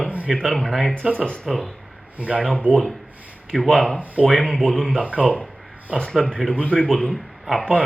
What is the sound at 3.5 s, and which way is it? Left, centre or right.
Speech, centre.